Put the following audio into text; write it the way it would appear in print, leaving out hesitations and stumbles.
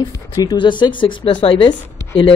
3 2 is 6, 6 plus 5 is 11.